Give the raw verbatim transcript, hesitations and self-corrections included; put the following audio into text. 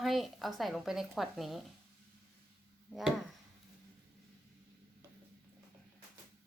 ให้เอาใส่ลงไปในขวดนี้ ย่า